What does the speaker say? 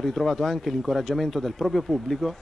Ritrovato anche l'incoraggiamento del proprio pubblico.